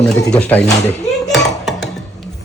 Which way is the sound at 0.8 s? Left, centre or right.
Centre.